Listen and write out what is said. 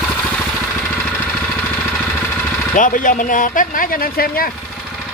Rồi bây giờ mình test máy cho anh em xem nha.